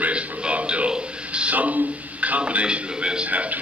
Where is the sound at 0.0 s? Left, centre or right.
Right.